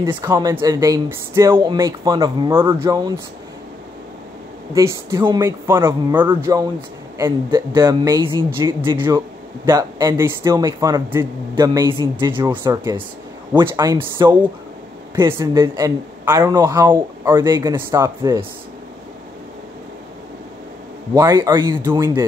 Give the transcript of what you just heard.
In this comments, and they still make fun of Murder Jones. They still make fun of Murder Jones and the amazing digital and they still make fun of the amazing Digital Circus, which I am so pissed, and I don't know how are they gonna stop this. Why are you doing this?